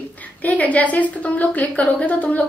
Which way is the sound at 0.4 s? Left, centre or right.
Left.